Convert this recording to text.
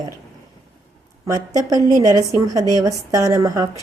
Mattapalli Narasimha Devasthana.